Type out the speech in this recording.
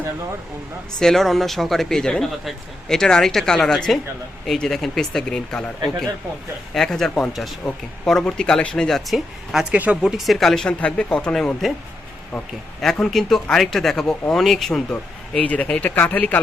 সালোয়ার, ওড়না। সেলর অন্য সহকারে পেয়ে যাবেন। কালার থাকছে। এটার আরেকটা কালার আছে। কালার। এই যে দেখেন, পেস্তা গ্রিন কালার। ওকে। 1050। 1050। ওকে, পরবর্তী কালেকশনে যাচ্ছি। আজকে সব বুটিক্সের কালেকশন থাকবে কটনের মধ্যে। ওকে, এখন কিন্তু আরেকটা দেখাবো, অনেক সুন্দর। এই যে দেখেন, এটা কাঠালি।